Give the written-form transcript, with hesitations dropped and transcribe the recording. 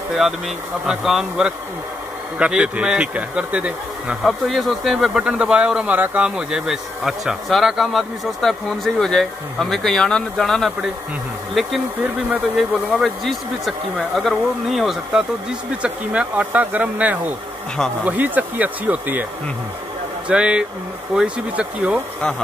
आदमी अपना काम वर्क करते थे, ठीक है, करते थे। अब तो ये सोचते हैं बटन दबाए और हमारा काम हो जाए बस। अच्छा, सारा काम आदमी सोचता है फोन से ही हो जाए, हमें कहीं आना जाना ना पड़े। लेकिन फिर भी मैं तो यही बोलूंगा भाई, जिस भी चक्की में अगर वो नहीं हो सकता तो जिस भी चक्की में आटा गर्म न हो, वही चक्की अच्छी होती है, चाहे कोई सी भी चक्की हो।